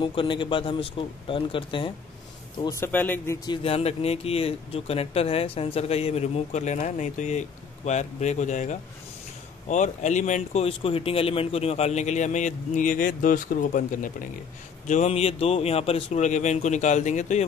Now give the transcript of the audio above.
Move करने के बाद हम इसको टर्न करते हैं। तो उससे पहले एक चीज़ ध्यान रखनी है कि ये जो कनेक्टर है सेंसर का, ये हमें रिमूव कर लेना है, नहीं तो ये वायर ब्रेक हो जाएगा। और एलिमेंट को, इसको हीटिंग एलिमेंट को निकालने के लिए हमें ये दिए गए दो स्क्रू ओपन करने पड़ेंगे। जब हम ये दो यहाँ पर स्क्रू लगे हुए हैं इनको निकाल देंगे तो ये।